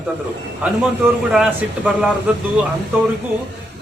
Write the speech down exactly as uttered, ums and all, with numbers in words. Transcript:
ಅಂತಂದ್ರು. ಹನುಮಂತವ್ರು ಕೂಡ ಸಿಟ್ಟು ಬರ್ಲಾರ್ದದ್ದು ಅಂತವ್ರಿಗೂ.